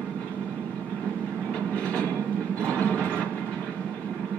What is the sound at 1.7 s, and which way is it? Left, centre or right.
Train, centre.